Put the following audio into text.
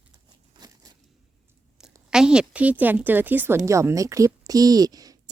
ไอเห็ดที่แจงเจอที่สวนหย่อมในคลิปที่